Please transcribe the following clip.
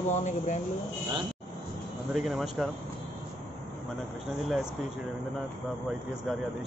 బాగున్నాయి బ్రాండ్లు. అందరికీ నమస్కారం. మన కృష్ణా జిల్లా ఎస్పీ శ్రీ రవీంద్రనాథ్ బాబు ఐపీఎస్ గారి.